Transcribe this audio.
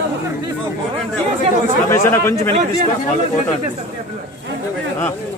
రమేష్ అన్న కొంచెం వెనక్కి తీసుకో, వాళ్ళ ఫోటో.